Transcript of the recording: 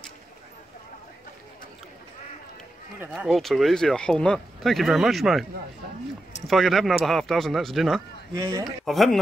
Look at that. All too easy, a whole nut. Thank you very much, mate. If I could have another half dozen, that's dinner. Yeah. I've had